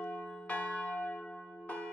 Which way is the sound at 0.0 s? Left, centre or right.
Left.